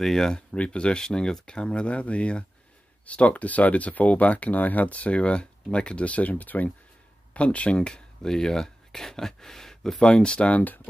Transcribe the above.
The repositioning of the camera there, the stock decided to fall back, and I had to make a decision between punching the phone stand.